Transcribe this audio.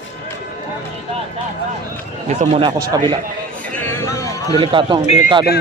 Dito muna ako sa kabila. Delikadong.